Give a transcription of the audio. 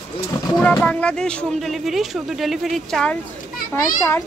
পুরো Bangladesh home delivery, শুধু delivery charge.